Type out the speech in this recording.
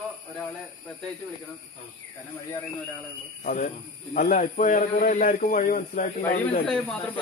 ഒരാളെ പ്രത്യേകിച്ച് വിളിക്കണം, കാരണം വഴി അറിയുന്ന ഒരാളെ ഉള്ളൂ. അതെ, അല്ല ഇപ്പൊ ഏറെക്കുറെ എല്ലാവർക്കും വഴി മനസ്സിലായിട്ടുണ്ടാവും. മാത്രം.